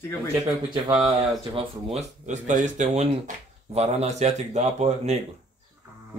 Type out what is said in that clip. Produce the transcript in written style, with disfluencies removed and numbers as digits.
Începem cu ceva frumos. Ăsta este un varan asiatic de apă negru.